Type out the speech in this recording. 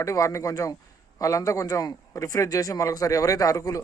వారిని కొంచెం వాళ్ళంతా కొంచెం రిఫ్రెష్ చేసి మరొకసారి ఎవరైతే అర్హులు.